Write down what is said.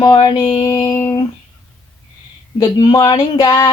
Morning. Good morning, guys.